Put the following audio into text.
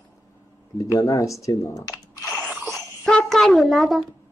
Ледяная стена. Пока не надо.